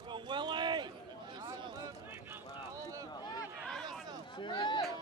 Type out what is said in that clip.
Go, Willie!